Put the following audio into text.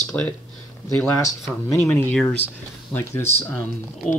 Split. They last for many, many years, like this old.